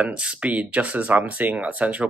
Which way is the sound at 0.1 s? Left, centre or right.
Centre.